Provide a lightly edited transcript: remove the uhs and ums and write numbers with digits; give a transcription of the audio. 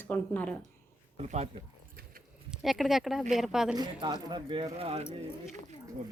చేసుకుంటున్నారు. ఎక్కడికక్కడ బీరపాదులు. కాకడ బీర అవి ఇవి.